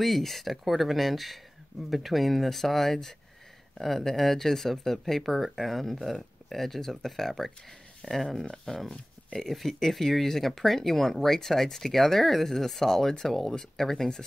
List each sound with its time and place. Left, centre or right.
0.0 s speech: centre